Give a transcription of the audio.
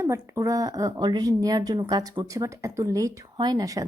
But ওরা already নেওয়ার জন্য কাজ করছে, বাট এত লেট হয় না।